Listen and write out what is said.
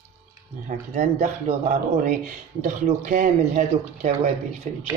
هكذا ندخلو، ضروري ندخلو كامل هذوك التوابل في الدجاج.